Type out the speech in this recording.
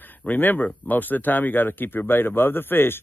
Remember, most of the time you got to keep your bait above the fish.